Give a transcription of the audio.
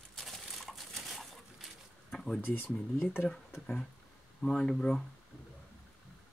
Вот 10 миллилитров, такая Мальборо.